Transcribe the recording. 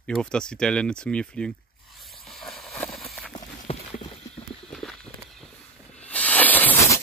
Ich hoffe, dass die Teile nicht zu mir fliegen.